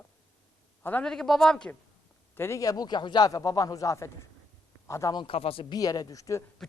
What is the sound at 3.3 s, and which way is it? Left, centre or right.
Speech, left.